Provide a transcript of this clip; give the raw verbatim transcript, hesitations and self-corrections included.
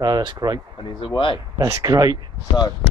Oh, that's great. And he's away. That's great. So.